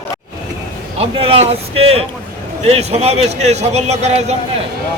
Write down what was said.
আপনারা আজকে এই সমাবেশকে সাফল্য করার জন্য।